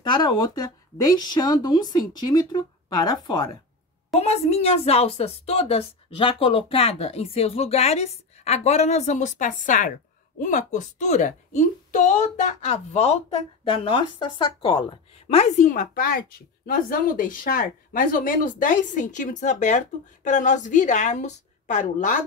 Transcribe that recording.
A outra, deixando 1 centímetro para fora. Como as minhas alças todas já colocadas em seus lugares, agora nós vamos passar uma costura em toda a volta da nossa sacola. Mas em uma parte, nós vamos deixar mais ou menos 10 centímetros aberto para nós virarmos para o lado.